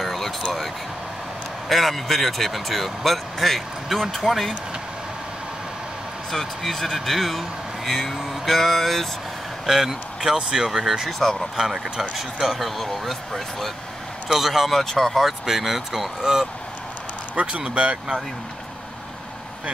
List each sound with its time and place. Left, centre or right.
0.0 s a sound: centre
1.7 s speech: centre
6.3 s speech: centre
9.7 s a man's voice: centre
10.7 s speech: centre
11.1 s speech: centre
11.5 s speech: centre
12.0 s speech: centre
14.3 s speech: centre
14.7 s speech: centre
15.4 s speech: centre
16.2 s speech: centre
17.5 s speech: right